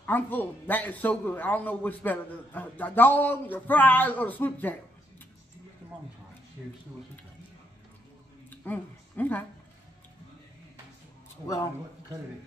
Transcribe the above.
I'm full. That is so good. I don't know what's better, the dog, the fries, or the sweet potato. Let the mama try. See what she thinks. Okay. Well, cut it.